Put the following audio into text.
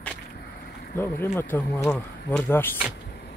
Dobro, ima tog malo bordašca.